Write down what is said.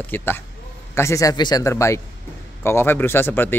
Kita kasih servis yang terbaik. Kokofai berusaha seperti